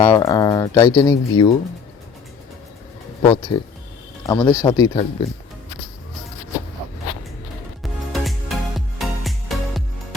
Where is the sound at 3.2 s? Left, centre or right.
Centre.